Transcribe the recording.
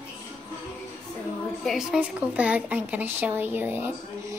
So there's my school bag. I'm gonna show you it.